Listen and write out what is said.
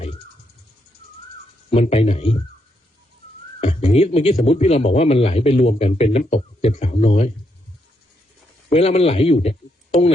มันไปไหน อ่ะอย่างนี้เมื่อกี้สมมติพี่เราบอกว่ามันไหลไปรวมกันเป็นน้ำตกเจ็ดสาวน้อย เวลามันไหลอยู่เนี่ย ตรงไหน